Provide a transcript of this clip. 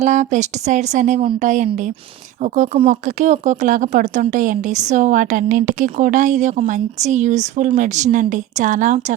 Pesticides అనేవి ఉంటాయండి. ఒక్కొక్క మొక్కకి ఒక్కొక్కలాగా పడుతుంటాయండి. సో వాటన్నింటికి కూడా ఇది ఒక మంచి యూస్ఫుల్ మెడిసిన్ అండి. చాలా.